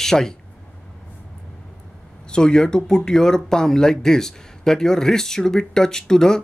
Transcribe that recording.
Shai. So you have to put your palm like this, that your wrist should be touched to the